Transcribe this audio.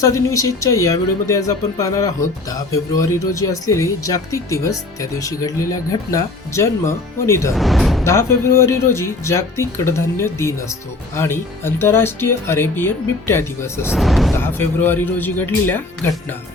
दिनविशेषच्या या व्हिडिओमध्ये आज आपण पाहणार आहोत 10 फेब्रुवारी रोजी असलेले जागतिक दिवस, त्या दिवशी घडलेल्या घटना, जन्म व निधन. 10 फेब्रुवारी रोजी जागतिक कडधान्य दिन असतो आणि आंतरराष्ट्रीय अरेबियन बिबट्या दिवस असतो. 10 फेब्रुवारी रोजी घडलेल्या घटना.